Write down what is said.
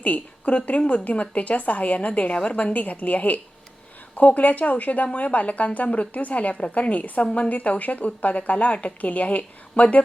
कृत्रिम बुद्धिमत्तेच्या सहाय्यानं देण्यावर बंदी घातली आहे. खोकल्याच्या औषधामुळे बालकांचा मृत्यू झाल्याप्रकरणी संबंधित औषध उत्पादकाला अटक केली आहे. मध्य.